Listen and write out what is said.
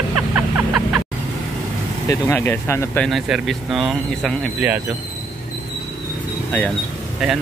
Ito nga guys, hanap tayo ng service ng isang empleyado. Ayan. Ayan.